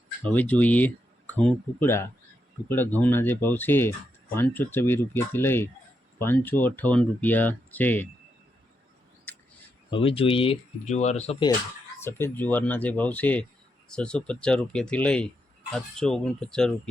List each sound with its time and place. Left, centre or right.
0.3 s speech: centre
9.9 s speech: left
11.9 s speech: centre